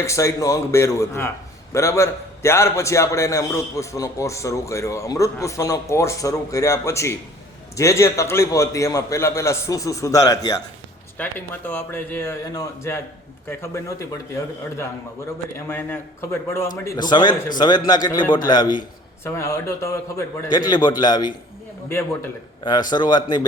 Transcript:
એક સાઈડનું અંગ બેરું હતું. હા. બરાબર. ત્યાર પછી આપણે એને અમૃત પુષ્પનો કોર્સ શરૂ કર્યો. અમૃત પુષ્પનો કોર્સ શરૂ કર્યા પછી જે જે તકલીફો હતી એમાં પહેલાં પહેલાં શું શું સુધારા થયા? સ્ટાર્ટિંગમાં તો આપણે જે એનો જે આ કઈ ખબર નહોતી પડતી અડધા અંગમાં, બરોબર, એમાં એને ખબર પડવા માંડી, દુખાવો શરૂ. સંવેદના કેટલી બોટલે આવી? અડો તો હવે ખબર પડે છે. કેટલી બોટલે આવી? બે બોટલ. શરૂઆતની.